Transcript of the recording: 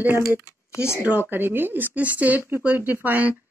पहले हम एक फिश ड्रॉ करेंगे। इसकी शेप की कोई डिफाइन।